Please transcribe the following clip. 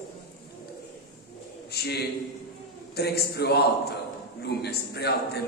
Și trec spre o altă lume, spre alte